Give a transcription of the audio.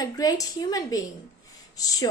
A great human being.